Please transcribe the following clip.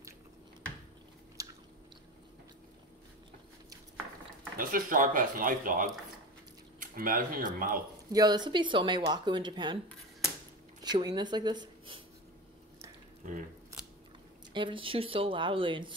That's a sharp ass knife, dog. Imagine your mouth. Yo, this would be so meiwaku in Japan. Chewing this like this. I have to chew so loudly and